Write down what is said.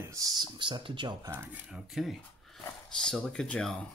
Accept a gel pack. Okay. Silica gel.